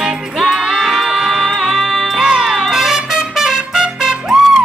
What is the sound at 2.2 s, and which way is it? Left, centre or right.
Music, centre.